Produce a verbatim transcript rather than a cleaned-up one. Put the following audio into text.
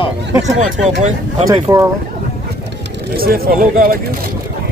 What you want, twelve boy? I'll take four of them. That's it for a little guy like you?